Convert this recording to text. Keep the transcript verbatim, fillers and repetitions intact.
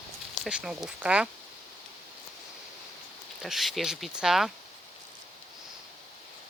Pysznogłówka. Też świerzbica.